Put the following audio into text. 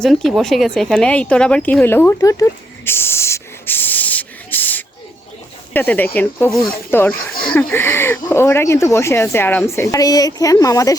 একজন কি বসে গেছে এখানে, এই তোর আবার কি হইলো? উঠ উঠ উঠ। এটাতে দেখেন কবুতর, ওরা কিন্তু বসে আছে আরামসে। আর এই দেখেন মামাদের।